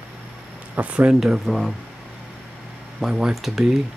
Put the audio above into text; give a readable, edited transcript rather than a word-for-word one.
A friend of my wife-to-be.